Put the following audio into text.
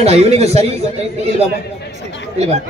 ಇವನಿಗೂ ಸರಿ. ಇಲ್ಲಿ ಬಾಬಾ, ಇಲ್ಲಿ ಬಾ.